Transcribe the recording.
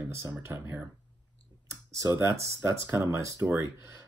In the summertime here. So that's kind of my story.